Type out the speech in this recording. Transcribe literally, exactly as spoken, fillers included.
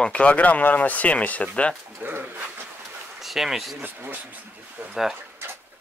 Он килограмм, наверное, семьдесят, да? Да. семьдесят. семьдесят, восемьдесят где-то. Да.